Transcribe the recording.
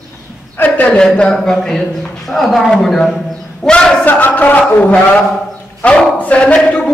الثلاثة بقيت، سأضع هنا وسأقرأها أو سنكتب.